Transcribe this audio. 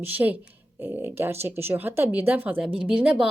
Bir şey gerçekleşiyor. Hatta birden fazla, yani birbirine bağlı.